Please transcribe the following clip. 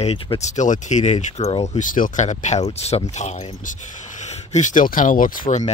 Age, but still a teenage girl who still kind of pouts sometimes, who still kind of looks for a